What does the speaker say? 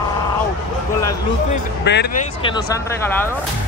Con las luces verdes que nos han regalado.